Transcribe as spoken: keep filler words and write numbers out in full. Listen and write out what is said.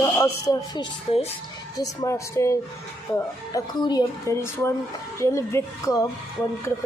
Upstairs fish space. This is my upstairs uh, aquarium. There is one really big carp, one crocodile.